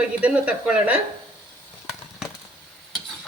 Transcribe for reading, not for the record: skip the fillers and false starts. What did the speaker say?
ಇದನ್ನು ತಕ್ಕೊಳ್ಳೋಣ.